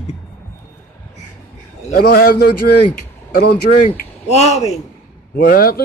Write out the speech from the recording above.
I don't have no drink. I don't drink. What happened? What happened?